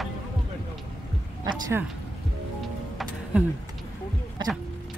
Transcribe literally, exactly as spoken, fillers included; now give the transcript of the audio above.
अच्छा अच्छा।